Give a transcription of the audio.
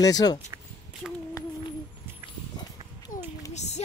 来吃了。